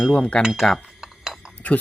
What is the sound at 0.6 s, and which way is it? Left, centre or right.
Speech, centre.